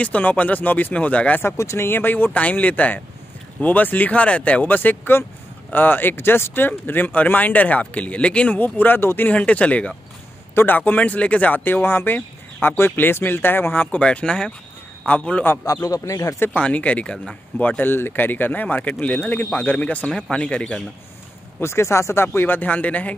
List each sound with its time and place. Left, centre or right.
0.0 s speech: left
1.4 s speech: left
1.9 s speech: left; by 8.5 s centre
8.5 s speech: left
9.3 s speech: left
10.5 s speech: left
10.9 s speech: left
13.9 s speech: centre
15.6 s speech: left
16.5 s speech: centre
17.6 s speech: left
20.1 s speech: centre
21.5 s speech: left